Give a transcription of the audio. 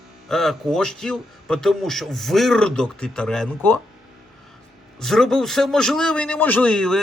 Коштів, тому що виродок Титаренко зробив все можливе і неможливе.